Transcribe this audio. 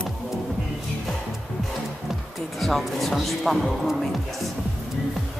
Dit is altijd zo'n spannend moment.